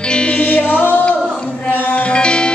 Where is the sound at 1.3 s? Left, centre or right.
Centre.